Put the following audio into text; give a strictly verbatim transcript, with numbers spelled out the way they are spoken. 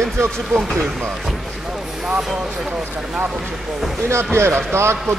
Więcej o trzy punkty już masz. Na bok, Oskar, na bok się połóż. I napierasz, tak? Pod